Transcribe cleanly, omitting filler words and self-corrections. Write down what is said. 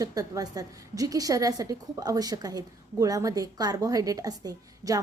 तत्व असतात, जी की शरीरासाठी खूप आवश्यक आहेत. गुळामध्ये कार्बोहायड्रेट असते, ज्या